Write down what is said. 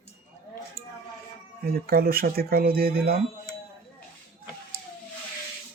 এই যে কালোর সাথে কালো দিয়ে দিলাম।